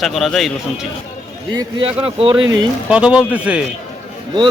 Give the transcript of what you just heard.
আশা করা যায় এই রসুনটি। বিক্রি এখনো করিনি। কত বলতেছে?